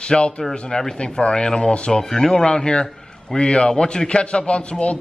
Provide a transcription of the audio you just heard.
shelters and everything for our animals. So if you're new around here, we want you to catch up on some old